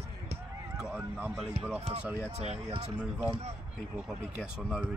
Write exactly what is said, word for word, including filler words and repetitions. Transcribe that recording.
Got an unbelievable offer, so he had to he had to move on. People will probably guess or know who.